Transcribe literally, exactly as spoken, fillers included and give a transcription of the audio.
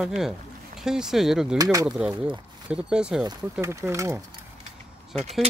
케이스에 얘를 넣으려고 그러더라고요. 걔도 빼세요. 폴대도 빼고. 자, 케이스.